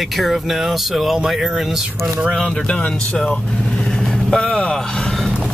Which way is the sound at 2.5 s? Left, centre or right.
Left.